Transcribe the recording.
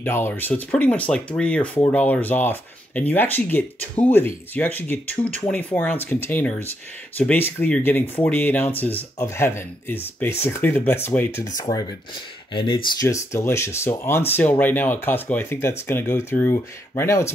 So it's pretty much like $3 or $4 off. And you actually get two of these. You actually get two 24-ounce containers. So basically you're getting 48 ounces of heaven is basically the best way to describe it. And it's just delicious. So on sale right now at Costco, I think that's going to go through. Right now it's